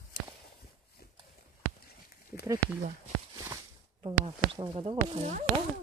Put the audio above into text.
И крапива была в прошлом году. Вот она, да?